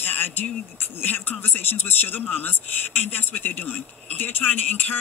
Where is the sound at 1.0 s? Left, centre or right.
Left.